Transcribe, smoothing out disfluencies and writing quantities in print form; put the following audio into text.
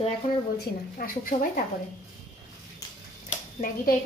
তো এখন আর বলছি না, আসুক সবাই তারপরে। ম্যাগিটা।